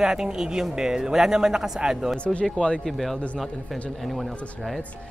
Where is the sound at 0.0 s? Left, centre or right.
Centre.